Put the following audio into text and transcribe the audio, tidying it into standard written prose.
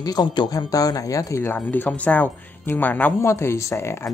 Cái con chuột hamster này á, thì lạnh thì không sao, nhưng mà nóng á, thì sẽ ảnh.